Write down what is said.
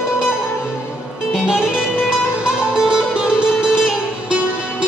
(no speech)